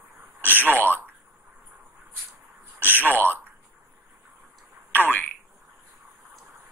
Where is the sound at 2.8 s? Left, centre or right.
Right.